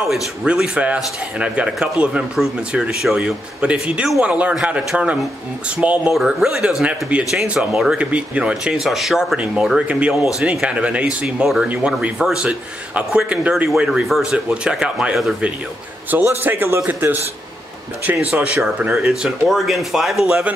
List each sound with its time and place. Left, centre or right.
0.1 s a man's voice: centre
6.1 s speech: centre
7.5 s speech: centre
8.0 s speech: centre
8.7 s speech: centre
9.8 s speech: centre
13.8 s speech: centre
16.1 s a man's voice: right
18.9 s speech: centre